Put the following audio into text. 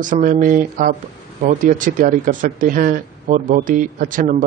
समय में आप बहुत ही अच्छी तैयारी कर सकते हैं और बहुत ही अच्छे नंबर।